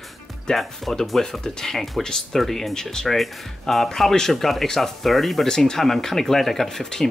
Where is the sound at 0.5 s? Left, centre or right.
Centre.